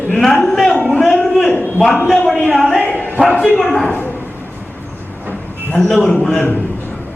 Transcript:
நல்ல உணர்வு வந்தபடியாலே பற்றி கொண்டார். நல்ல ஒரு உணர்வு.